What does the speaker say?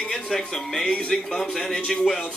Insects, amazing bumps, and itching welts.